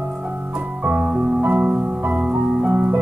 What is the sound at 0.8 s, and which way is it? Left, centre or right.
Music, right.